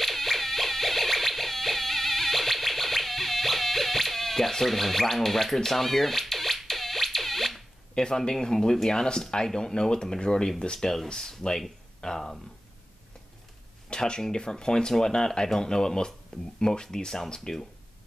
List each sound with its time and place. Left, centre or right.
0.0 s a sound: centre
7.9 s speech: centre
13.8 s speech: left